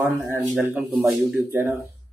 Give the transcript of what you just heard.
And welcome to my YouTube channel.